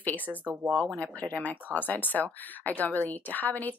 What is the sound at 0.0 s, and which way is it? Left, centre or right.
Speech, left.